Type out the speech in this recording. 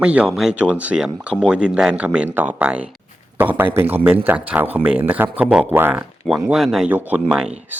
ไม่ยอมให้โจรเสียมขโมยดินแดนเขมรต่อไป ต่อไปเป็นคอมเมนต์จากชาวเขมรนะครับเขาบอกว่าหวังว่านายกคนใหม่